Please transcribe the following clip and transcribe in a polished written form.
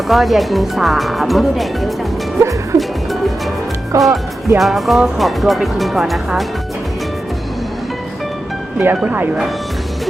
ก็เดียกิน3 ดูแดกเยอะจัง ก็เดี๋ยวเราก็ขอตัวไปกินก่อนนะคะ เดี๋ยวกูถ่ายอยู่นะ